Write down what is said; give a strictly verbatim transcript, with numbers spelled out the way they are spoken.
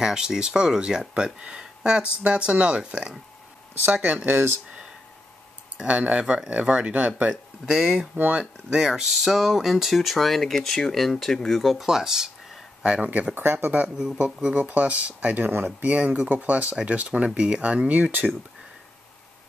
Cache these photos yet, but that's that's another thing. Second is, and I've, I've already done it, but they want, they are so into trying to get you into Google Plus. I don't give a crap about Google, Google Plus. I didn't want to be on Google Plus. I just want to be on YouTube.